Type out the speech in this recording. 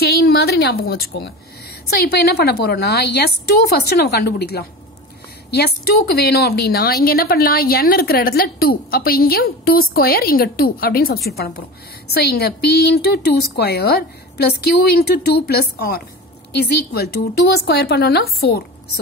Chain மாதிரி ஞாபகம் வச்சுக்கோங்க. ஸோ இப்போ என்ன பண்ண போறோம்னா S2 first நம்ம கண்டுபிடிக்கலாம். S2க்கு வேணும் அப்படின்னா இங்க என்ன பண்ணலாம், n இருக்கிற இடத்துல 2, அப்ப இங்கேயும் 2 ஸ்கொயர், இங்க 2 அப்படின்னு சப்ஸ்டியூட் பண்ண போறோம். ஸோ இங்க p into 2 square plus q into 2 plus r is equal to 2 square பண்ணோம்னா 4.